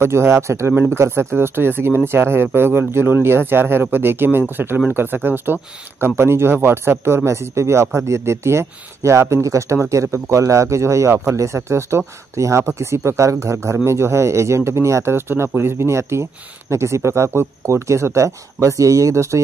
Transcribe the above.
पर जो है आप सेटलमेंट भी कर सकते हैं दोस्तों। जैसे कि मैंने 4000 रुपये का जो लोन लिया था, 4000 रुपये दे के मैं इनको सेटलमेंट कर सकता हूँ दोस्तों। कंपनी जो है व्हाट्सएप पे और मैसेज पे भी ऑफर देती है, या आप इनके कस्टमर केयर पे कॉल लगा के जो है ये ऑफर ले सकते हैं दोस्तों। तो यहाँ पर किसी प्रकार का घर घर में जो है एजेंट भी नहीं आता दोस्तों, ना पुलिस भी नहीं आती है, ना किसी प्रकार कोई कोर्ट केस होता है। बस यही है कि दोस्तों।